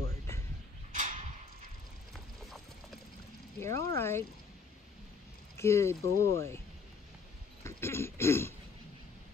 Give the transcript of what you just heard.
You're all right. Good boy.